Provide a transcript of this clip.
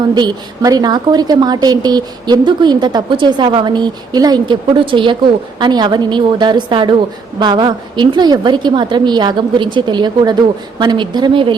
ఉంది. మరి నా కోరిక మాటేంటి? ఎందుకు ఇంత తప్పు చేశావని, ఇలా ఇంకెప్పుడు చెయ్యకు అని అవనిని ఓదారుస్తాడు. బావా, ఇంట్లో ఎవ్వరికి మాత్రం ఈ యాగం గురించి తెలియకూడదు. మనమిద్దరమే.